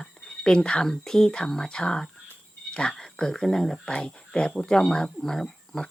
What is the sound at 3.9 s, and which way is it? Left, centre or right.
Speech, centre.